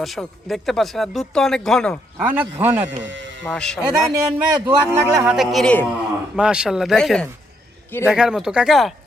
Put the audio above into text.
দর্শক দেখতে পাচ্ছেন, আর দুধ তো অনেক ঘন। অনেক ঘন দুধ। মাশাআল্লাহ। এটা নেন মেয়ে, দু হাত লাগলে হাতে কিরে। মাশাআল্লাহ, দেখেন দেখার মতো কাকা।